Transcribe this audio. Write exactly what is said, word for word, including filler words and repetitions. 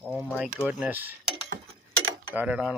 Oh my goodness. Got it on.